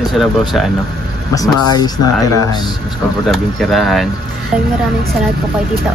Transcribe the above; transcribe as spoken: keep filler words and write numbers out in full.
Sila bro sa ano, Mas maayos na tirahan. Mas komportableng tirahan. Maraming maraming salamat po kay Tita.